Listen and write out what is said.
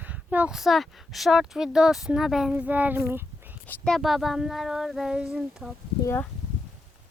Yoksa short videosuna benzer mi? İşte babamlar orada üzüm topluyor.